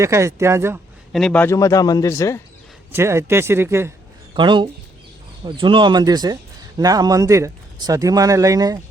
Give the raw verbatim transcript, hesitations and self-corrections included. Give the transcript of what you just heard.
દેખાય ત્યાં જ એની બાજુમાં જ આ મંદિર છે, જે ઐતિહાસિક રીતે ઘણું જૂનું આ મંદિર છે ને આ મંદિર સધીમાને લઈને.